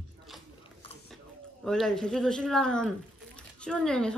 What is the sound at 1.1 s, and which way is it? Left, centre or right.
A man's voice, centre.